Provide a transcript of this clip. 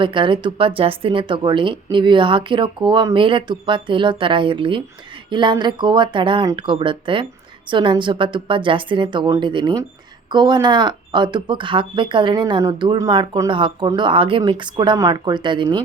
ಬೇಕಾದರೆ ತುಪ್ಪ ಜಾಸ್ತಿನೇ ತೊಗೊಳ್ಳಿ. ನೀವು ಹಾಕಿರೋ ಕೋವಾ ಮೇಲೆ ತುಪ್ಪ ತೇಲೋ ಥರ ಇರಲಿ, ಇಲ್ಲಾಂದರೆ ಕೋವಾ ತಡ ಅಂಟ್ಕೊಬಿಡುತ್ತೆ. ಸೊ ನಾನು ಸ್ವಲ್ಪ ತುಪ್ಪ ಜಾಸ್ತಿನೇ ತೊಗೊಂಡಿದ್ದೀನಿ. ಕೋವಾನ ತುಪ್ಪಕ್ಕೆ ಹಾಕಬೇಕಾದ್ರೇ ನಾನು ಧೂಳು ಮಾಡಿಕೊಂಡು ಹಾಕ್ಕೊಂಡು ಹಾಗೆ ಮಿಕ್ಸ್ ಕೂಡ ಮಾಡ್ಕೊಳ್ತಾ ಇದ್ದೀನಿ.